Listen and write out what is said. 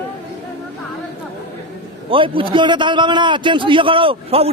ওই পুচকি ওটা তাল পাবে না, চেঞ্জ ইয়ে করো সব।